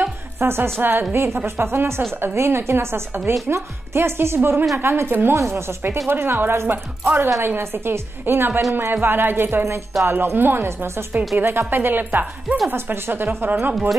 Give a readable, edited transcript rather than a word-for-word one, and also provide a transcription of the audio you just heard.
Θα προσπαθώ να σας δίνω και να σας δείχνω τι ασκήσεις μπορούμε να κάνουμε και μόνες μας στο σπίτι, χωρίς να αγοράζουμε όργανα γυμναστικής ή να παίρνουμε βαράκια ή το ένα και το άλλο. Μόνες μας στο σπίτι, 15 λεπτά. Δεν θα φας περισσότερο χρόνο, μπορεί.